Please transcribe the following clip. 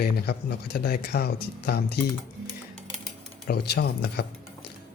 เลยนะครับ เราก็จะได้ข้าวที่ตามที่ เราชอบนะครับ